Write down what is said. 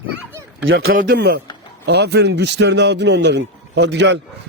Yakaladın mı? Aferin, güçlerini aldın onların. Hadi gel.